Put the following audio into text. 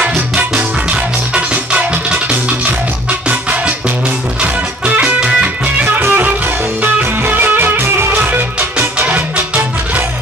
(no speech)